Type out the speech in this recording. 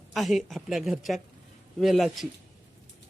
आहे आपल्या घरच्या वेलाची.